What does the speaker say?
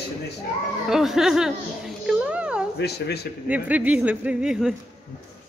Нижче. Клас! Вище, вище Не підійми. прибігли, прибігли.